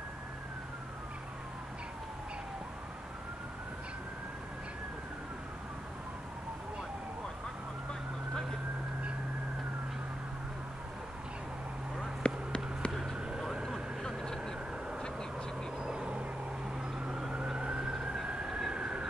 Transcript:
Technique, technique.